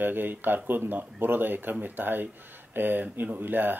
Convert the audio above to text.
Sheegay qaarkoodna burada ay ka mid tahay inuu Ilaah.